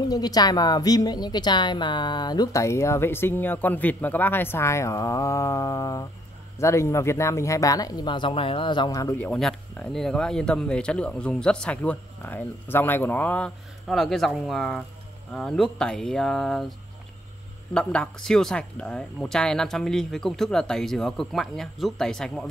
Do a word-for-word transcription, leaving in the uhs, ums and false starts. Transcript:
Những cái chai mà Vim ấy, những cái chai mà nước tẩy vệ sinh con vịt mà các bác hay xài ở gia đình mà Việt Nam mình hay bán ấy, nhưng mà dòng này nó là dòng hàng nội địa của Nhật. Đấy, nên là các bác yên tâm về chất lượng, dùng rất sạch luôn. Đấy, dòng này của nó nó là cái dòng à, nước tẩy à, đậm đặc siêu sạch. Đấy, một chai năm trăm mi li lít với công thức là tẩy rửa cực mạnh nhá, giúp tẩy sạch mọi.